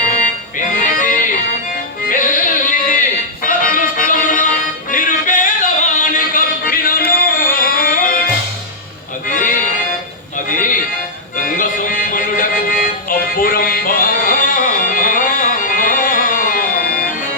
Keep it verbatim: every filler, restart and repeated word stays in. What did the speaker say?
పెన్నిది పెళ్ళిది అదృష్టమున నిరుపేదవాని కప్పినను. అది అది దొంగ సొమ్మనుడకు అబ్బురంబా.